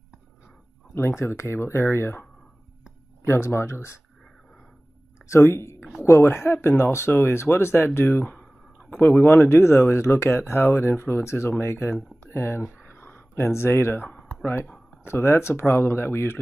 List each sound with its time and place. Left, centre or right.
0.9 s speech: left
1.6 s speech: left
3.3 s speech: left
5.3 s speech: left
12.8 s a sound: left
14.4 s speech: left